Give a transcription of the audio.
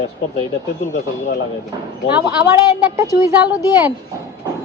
শেষ পর্যায়ে এটা তেঁতুল গাছের গোড়া লাগাই দেব। আমার একটা চুই ঝালও দিয়েন।